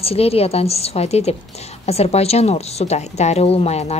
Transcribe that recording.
Artilleriyadan istifadə edib. Azərbaycan ordusu da idarə olunmayan.